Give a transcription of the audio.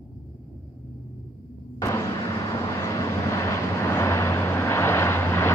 (no speech)